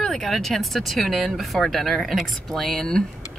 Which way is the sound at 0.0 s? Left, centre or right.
Centre.